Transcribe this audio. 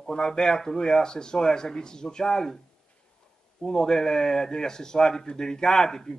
Con Alberto, lui è assessore ai servizi sociali, uno degli assessorati più delicati, più